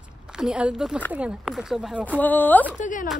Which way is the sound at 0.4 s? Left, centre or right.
Centre.